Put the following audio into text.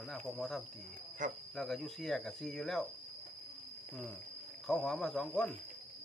หน้าพวกหมอทำตี ครับ แล้วก็อยูเซียกับซีอยู่แล้ว เขาหอมมาสองคน